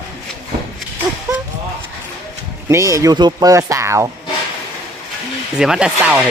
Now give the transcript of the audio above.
นี่ยูทูบเบอร์สาว เสียมาแต่เช้า